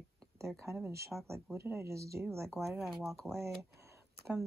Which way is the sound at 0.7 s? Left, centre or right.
Right.